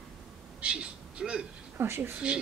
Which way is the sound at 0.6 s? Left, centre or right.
Right.